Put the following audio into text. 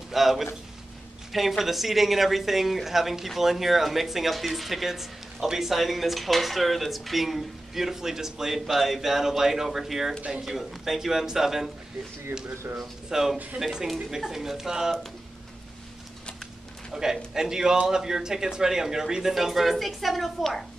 With paying for the seating and everything, having people in here, I'm mixing up these tickets. I'll be signing this poster that's being beautifully displayed by Vanna White over here. Thank you, M7. I can't see you, so. So mixing this up. Okay, and do you all have your tickets ready? I'm going to read the number. 636704.